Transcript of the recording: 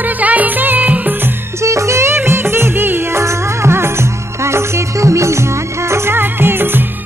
যাইবে ঝিকিমিকি দিয়া, কালকে তুমি আধা রাতে।